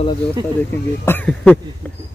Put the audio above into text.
वाला व्यवस्था देखेंगे।